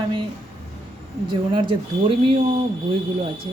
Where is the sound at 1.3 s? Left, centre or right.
Right.